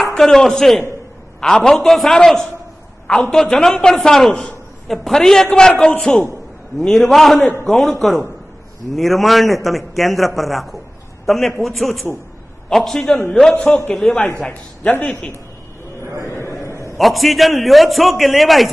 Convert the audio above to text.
કર્યો હશે. આ ભાવ તો સારો છે, આવતો જન્મ પણ સારો છે. એ ફરી એકવાર કહું છું, નિર્વાહને ગૌણ કરો, નિર્માણને તમે કેન્દ્ર પર રાખો. તમને પૂછું છું, ઓક્સિજન લ્યો છો કે લેવાય જાય? જલ્દીથી, ઓક્સિજન લ્યો છો કે લેવાય?